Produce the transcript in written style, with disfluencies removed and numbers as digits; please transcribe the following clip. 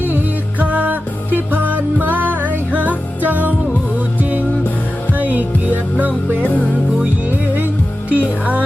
ค่า ที่ผ่านมาอ้ายฮักเจ้าจริง ให้เกียรติน้องเป็นผู้หญิง ที่อ้